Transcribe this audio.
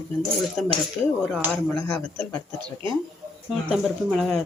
வந்து உளுத்தம்பருப்பு ஒரு 6 மிளகா வத்தல் வறுத்துட்ருக்கேன். உளுத்தம்பருப்பு மிளகா.